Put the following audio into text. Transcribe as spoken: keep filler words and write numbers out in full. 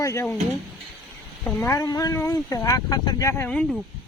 જવું જોઈએ, પણ મારું માનવું એમ કે આ ખાતર જાહે ઊંડું.